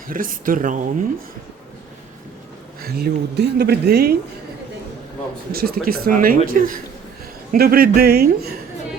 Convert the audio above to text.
Ресторан. Люди. Добрий день. Щось таке сумненьке. Добрий день.